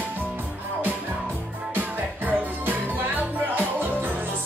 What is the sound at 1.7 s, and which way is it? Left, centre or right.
Music, right.